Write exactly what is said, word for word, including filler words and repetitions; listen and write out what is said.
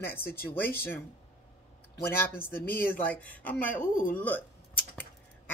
That situation, what happens to me is like, I'm like, ooh, look,